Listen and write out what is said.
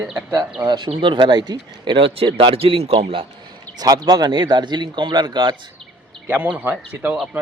একটা সুন্দর ভ্যারাইটি, এটা হচ্ছে দার্জিলিং কমলা। ছাদ বাগানে দার্জিলিং কমলার গাছ কেমন হয় সেটাও আপনার।